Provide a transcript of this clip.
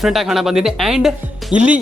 ಆಗಿ ಹಣ ಬಂದಿದೆ. ಆ್ಯಂಡ್ ಇಲ್ಲಿ.